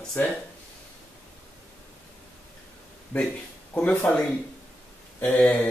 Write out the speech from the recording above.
Certo? Bem, como eu falei,